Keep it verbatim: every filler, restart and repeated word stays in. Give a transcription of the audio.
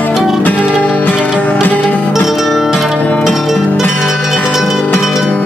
(no speech)